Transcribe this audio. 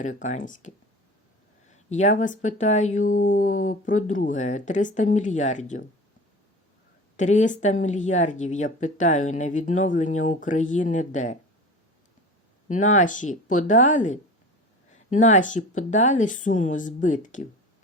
Американські. Я вас питаю про друге, 300 мільярдів. 300 мільярдів, я питаю, на відновлення України де? Наші подали? Наші подали суму збитків?